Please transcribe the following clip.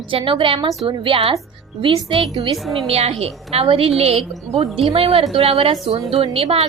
95 gram असून व्यास 20 ते 21 मिमी आहे. यावरील लेख बुद्धिमय वर्तुळावर असून दोन्ही भाग.